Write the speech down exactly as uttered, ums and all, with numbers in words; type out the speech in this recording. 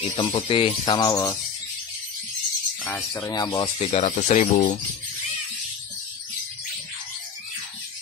Hitam putih sama bos. Kacernya bos tiga ratus ribu.